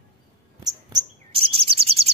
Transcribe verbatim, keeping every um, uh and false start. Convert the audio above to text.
(no speech)